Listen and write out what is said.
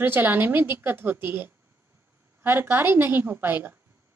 चलाने में दिक्कत होती है, हर कार्य नहीं हो पाएगा।